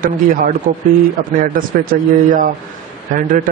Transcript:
की hard copy अपने address पे चाहिए या हैंड रिटन।